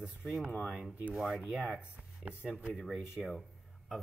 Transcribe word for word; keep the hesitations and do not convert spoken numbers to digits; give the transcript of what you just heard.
The streamline dy dx is simply the ratio of